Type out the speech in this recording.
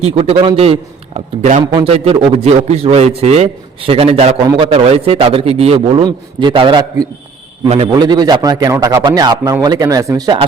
কি করতে পারেন যে গ্রাম পঞ্চায়েতের যে অফিস রয়েছে সেখানে যারা কর্মকর্তা রয়েছে তাদেরকে গিয়ে বলুন যে তারা মানে বলে দেবে যে আপনারা কেন টাকা পাননি, আপনার মোবাইলে কেন SMS।